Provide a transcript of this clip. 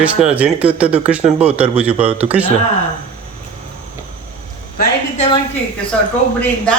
કૃષ્ણ ઝીણકી હતું તો કૃષ્ણને બહુ તરબૂચ ભાવતું કૃષ્ણ. હા. કઈ રીતે વાંચી કે ટોબરી.